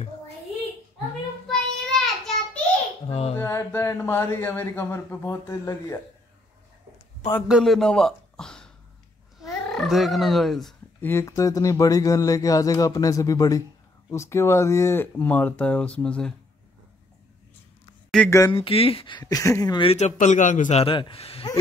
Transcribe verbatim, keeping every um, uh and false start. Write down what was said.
हाँ, eight the end मारी है मेरी कमर पे, बहुत तेज लगी है। पागल है नवा। देखना गाइस, एक तो इतनी बड़ी गन लेके आ जाएगा, अपने से भी बड़ी, उसके बाद ये मारता है उसमें से कि गन की। मेरी चप्पल कहाँ घुसा रहा है।